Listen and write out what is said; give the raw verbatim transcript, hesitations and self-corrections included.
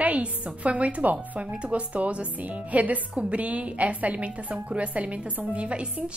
É isso. Foi muito bom, foi muito gostoso, assim, redescobrir essa alimentação crua, essa alimentação viva e sentir.